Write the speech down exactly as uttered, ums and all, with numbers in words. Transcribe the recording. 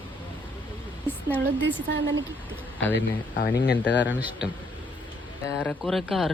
നമ്മൾ ഉദ്ദേശിച്ച സാധനം തന്നെ കിട്ടി. അതന്നെ, അവന് ഇങ്ങനത്തെ കാറാണ് ഇഷ്ടം. വേറെ കുറെ കാർ.